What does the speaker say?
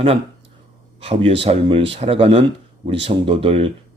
하루의 삶을 살아가는 우리 성도들.